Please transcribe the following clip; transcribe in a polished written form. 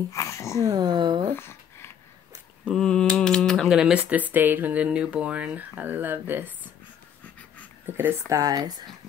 Oh. I'm gonna miss this stage when they're newborn. I love this. Look at his thighs.